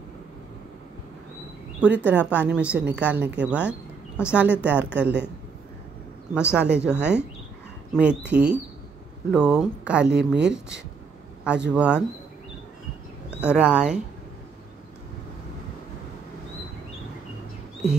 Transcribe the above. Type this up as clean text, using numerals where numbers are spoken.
पूरी तरह पानी में से निकालने के बाद मसाले तैयार कर लें। मसाले जो हैं मेथी, लौंग, काली मिर्च, अजवाइन, राई।